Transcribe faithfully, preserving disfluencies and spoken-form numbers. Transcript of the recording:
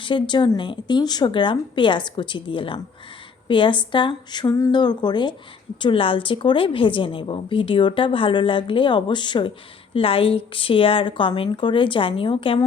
জন্যে তিনশো গ্রাম পেঁয়াজ কুচি দিলাম। পেঁয়াজটা সুন্দর করে একটু লালচে করে ভেজে নেব। ভিডিওটা ভালো লাগলে অবশ্যই like, share, comment করে জানিও কেমন।